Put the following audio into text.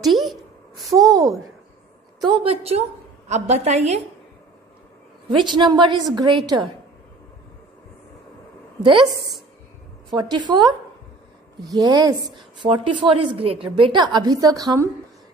44. तो बच्चों, अब बताइए, which number is greater? This 44? Yes, 44 is greater. बेटा, अभी तक हम